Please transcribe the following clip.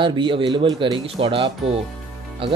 भी अवेलेबल करेगी स्कोडा आपको। अगर।